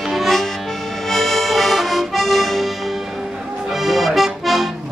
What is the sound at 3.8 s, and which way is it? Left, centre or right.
Accordion, centre.